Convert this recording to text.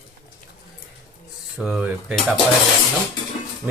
So ఎప్పుడైతే అప్పాలు చేస్తున్నాం.